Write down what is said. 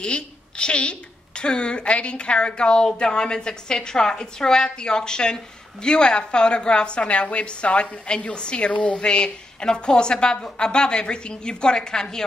Cheap to 18 karat gold, diamonds, etc. It's throughout the auction. View our photographs on our website and you'll see it all there. And of course, above everything, you've got to come here.